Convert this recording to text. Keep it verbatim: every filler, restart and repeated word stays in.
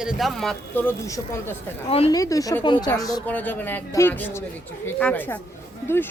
এর দাম মাত্র দুইশো পঞ্চাশ টাকা। অনলি দুইশো পঞ্চাশ। দাম দর করা যাবে না, একদম আগে বলে দিচ্ছি, ফিক্সড। আচ্ছা, দুইশো।